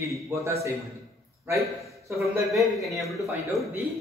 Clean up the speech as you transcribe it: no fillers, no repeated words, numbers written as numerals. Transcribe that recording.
Both are same only, right? So from that way we can able to find out the